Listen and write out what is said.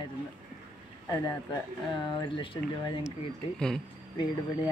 ആയിരുന്നു. അതിനകത്ത് 1 ലക്ഷം രൂപ ഞങ്ങൾക്ക് കിട്ടി. വീട് പണി.